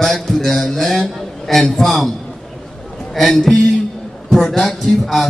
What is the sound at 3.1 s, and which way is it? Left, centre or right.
Speech, centre.